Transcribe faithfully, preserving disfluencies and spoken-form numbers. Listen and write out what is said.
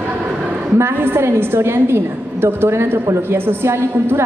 Magíster en Historia Andina, doctor en Antropología Social y Cultural.